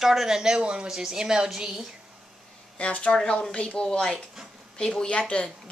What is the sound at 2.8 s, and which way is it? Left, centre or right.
A woman's voice, left.